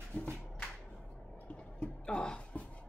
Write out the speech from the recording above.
Oh.